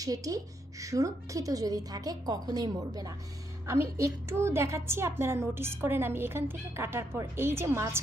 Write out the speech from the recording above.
সেটি সুরক্ষিত যদি থাকে কখনোই মরবে না। আমি একটু দেখাচ্ছি, আপনারা নোটিস করেন। আমি এখান থেকে কাটার পর এই যে মাছ।